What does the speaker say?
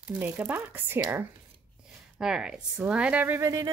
make a box here. All right, slide everybody to